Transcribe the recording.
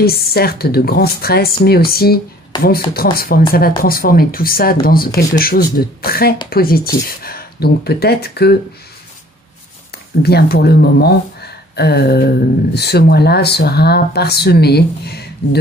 Certes de grand stress, mais aussi vont se transformer, ça va transformer tout ça dans quelque chose de très positif. Donc peut-être que, bien pour le moment, ce mois-là sera parsemé.